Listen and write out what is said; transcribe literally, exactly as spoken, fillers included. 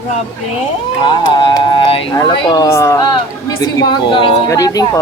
Grabe. Hi! Hello po. Miss Good evening po. Good evening po.